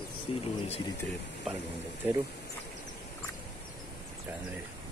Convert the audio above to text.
Silo e sirite pargo entero. Grande.